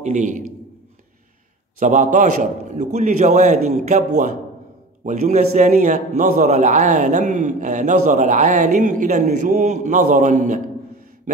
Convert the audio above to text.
إليه. 17 لكل جواد كبوة. والجملة الثانية نظر العالم إلى النجوم نظرا.